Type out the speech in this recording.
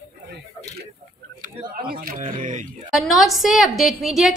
कन्नौज से update media.